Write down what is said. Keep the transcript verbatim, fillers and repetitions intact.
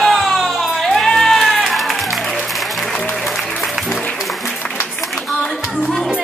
On a cool